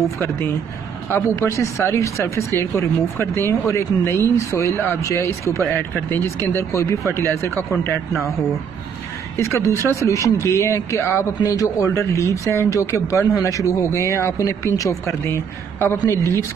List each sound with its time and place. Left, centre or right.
1.3 s speech: left
9.4 s speech: left